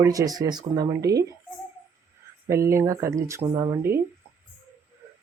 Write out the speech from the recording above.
పొడి చేసి వేసుకుందామండి. మెల్లిగా కదిలించుకుందామండి.